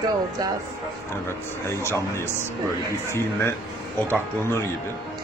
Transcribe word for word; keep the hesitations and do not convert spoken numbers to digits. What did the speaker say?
Olacağız. Evet, heyecanlıyız. Böyle bir filme odaklanır gibi.